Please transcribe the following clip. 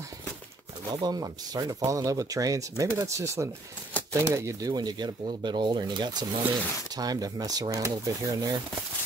I love them. I'm starting to fall in love with trains. Maybe that's just the thing that you do when you get a little bit older and you got some money and time to mess around a little bit here and there.